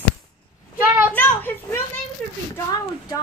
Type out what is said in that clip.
Donald. No, his real name should be Donald Duck.